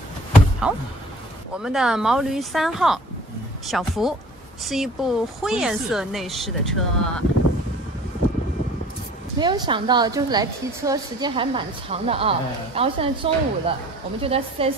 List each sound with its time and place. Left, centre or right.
0.6 s a woman's voice: centre
9.4 s a woman's voice: centre